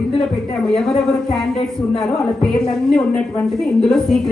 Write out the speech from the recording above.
ఇందులో పెట్టాము. ఎవరెవరు క్యాండిడేట్స్ ఉన్నారో వాళ్ళ పేర్లన్నీ ఉన్నటువంటిది ఇందులో సీక్రెట్.